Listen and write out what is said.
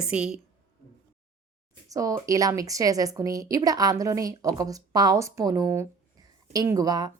So, ఇలా mix చేసేసుకుని ఇప్పుడు అందులోనే ఒక పావు స్పూను ఇంగువ.